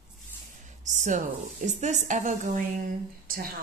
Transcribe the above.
So, is this ever going to happen?